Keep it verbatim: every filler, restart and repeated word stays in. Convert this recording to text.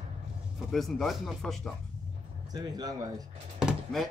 Vor bösen Leuten und vor Staub. Ziemlich langweilig. Nee.